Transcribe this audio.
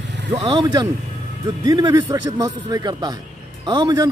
जो आम जन जो दिन में भी सुरक्षित महसूस नहीं करता है, आम जन।